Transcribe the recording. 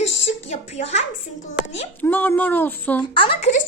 Işık yapıyor. Hangisini kullanayım? Mor mor olsun. Ama kırış.